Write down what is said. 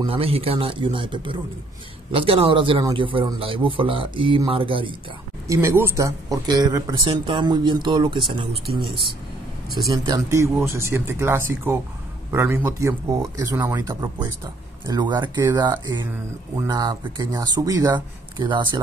Una mexicana y una de pepperoni. Las ganadoras de la noche fueron la de búfala y margarita. Y me gusta porque representa muy bien todo lo que San Agustín es. Se siente antiguo, se siente clásico, pero al mismo tiempo es una bonita propuesta. El lugar queda en una pequeña subida que da hacia la